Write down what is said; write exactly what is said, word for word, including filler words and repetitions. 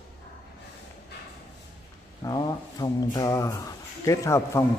Đó, phòng thờ kết hợp phòng.